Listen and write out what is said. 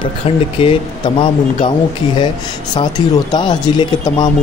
प्रखंड के तमाम उन गांवों की है, साथ ही रोहतास जिले के तमाम।